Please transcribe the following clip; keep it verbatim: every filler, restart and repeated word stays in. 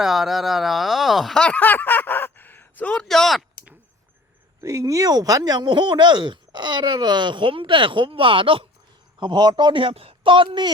สุดยอด นี่งิ้วพันอย่างโมโหเด้อ ขมแต่ขมว่าเนาะ พอต้นนี้ครับต้นนี้